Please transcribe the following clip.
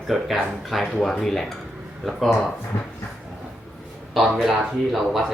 เกิดการคลายตัว relax แล้วก็ ตอนเวลาที่เราวัด